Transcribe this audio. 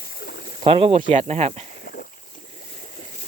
ถอนก็บวเขียดนะครับ